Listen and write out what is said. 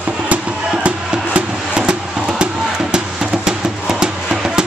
(no speech)